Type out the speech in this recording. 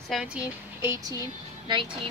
17, 18, 19.